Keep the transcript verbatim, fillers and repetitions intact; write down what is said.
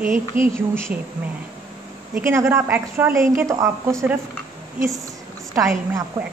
एक ये U shape में है। लेकिन अगर आप एक्स्ट्रा लेंगे तो आपको सिर्फ इस स्टाइल में आपको।